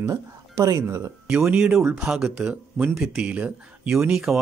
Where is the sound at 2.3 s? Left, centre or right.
Right.